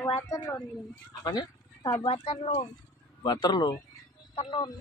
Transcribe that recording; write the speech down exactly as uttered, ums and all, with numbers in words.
Bawa telur ini. Apanya? Bawa telur. Waterloo. Telur.